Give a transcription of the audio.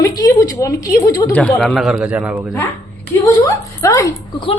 আমি কি বুঝবো? আমি কি বুঝবো তুমি বলো। যা রান্না কর গা, জানাবো। হ্যাঁ, কি বুঝবো? এই কখন।